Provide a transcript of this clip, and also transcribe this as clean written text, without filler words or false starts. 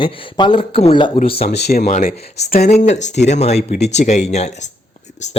പലർക്കുമുള്ള ഒരു സംശയമാണ്, സ്തനങ്ങൾ സ്ഥിരമായി പിടിച്ചു കഴിഞ്ഞാൽ.